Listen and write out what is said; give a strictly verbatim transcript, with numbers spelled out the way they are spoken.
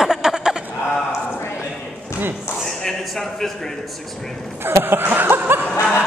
Ah, thank you. And, and it's not fifth grade, it's sixth grade.